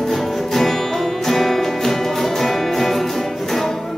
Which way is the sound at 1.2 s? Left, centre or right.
Centre.